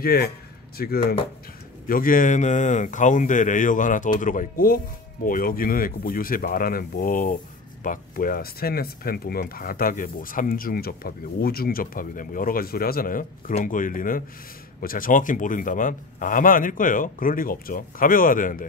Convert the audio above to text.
이게 지금 여기에는 가운데 레이어가 하나 더 들어가 있고, 뭐 여기는 있고, 뭐 요새 말하는 뭐 막 뭐야 스테인레스 팬 보면 바닥에 뭐 3중 접합이네 5중 접합이네 뭐 여러 가지 소리 하잖아요. 그런 거일 리는 뭐 제가 정확히 모릅니다만 아마 아닐 거예요. 그럴 리가 없죠. 가벼워야 되는데.